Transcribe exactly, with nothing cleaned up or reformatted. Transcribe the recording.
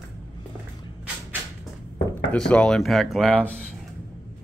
This is all impact glass.